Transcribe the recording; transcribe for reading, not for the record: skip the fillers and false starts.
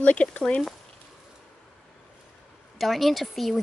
Lick it clean. Don't interfere with.